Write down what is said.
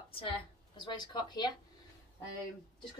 Got a Zweigart here, just